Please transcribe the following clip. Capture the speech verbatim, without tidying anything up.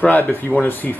Subscribe if you want to see.